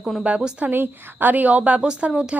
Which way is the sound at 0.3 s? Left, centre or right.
Centre.